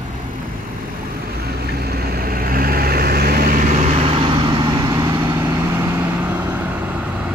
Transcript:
(no speech)